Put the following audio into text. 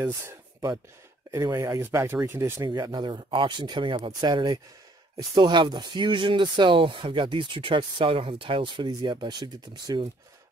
But anyway, I guess back to reconditioning. We got another auction coming up on Saturday. I still have the Fusion to sell. I've got these two trucks to sell. I don't have the titles for these yet, but I should get them soon.